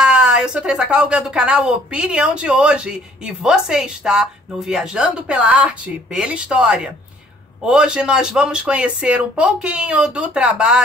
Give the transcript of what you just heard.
Eu sou Teresa Calga do canal Opinião de Hoje e você está no Viajando pela Arte, pela História. Hoje nós vamos conhecer um pouquinho do trabalho.